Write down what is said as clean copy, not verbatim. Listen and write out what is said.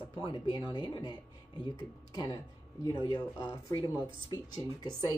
The point of being on the internet, and you could kind of, you know, your freedom of speech, and you could say